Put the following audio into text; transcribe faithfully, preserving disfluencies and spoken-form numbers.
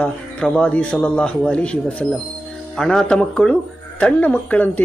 ಪ್ರವಾದಿ ಸಲ್ಲಲ್ಲಾಹು ಅಲೈಹಿ ವಸಲ್ಲಂ. ಅನಾಥ ಮಕ್ಕಳು ತನ್ನ ಮಕ್ಕಳಂತೆ.